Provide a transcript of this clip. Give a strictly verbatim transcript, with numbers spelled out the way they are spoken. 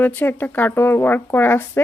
রয়েছে, একটা cutwork work করা আছে।